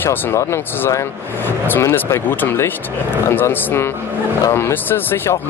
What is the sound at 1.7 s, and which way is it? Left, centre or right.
Speech, left.